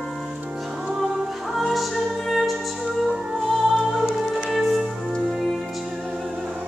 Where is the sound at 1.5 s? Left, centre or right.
Centre.